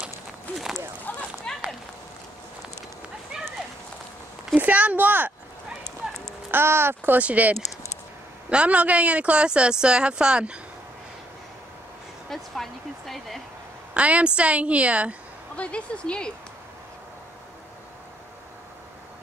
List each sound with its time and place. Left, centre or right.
1.1 s a sound: left
1.5 s run: centre
4.6 s speech: centre
5.7 s clip-clop: centre
6.5 s speech: right; by 10.6 s centre
12.3 s speech: centre
13.9 s speech: centre
15.5 s speech: centre